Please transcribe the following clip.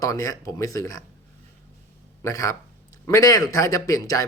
ตอนนี้ผมไม่ซื้อละ นะครับ ไม่แน่สุดท้ายจะเปลี่ยนใจ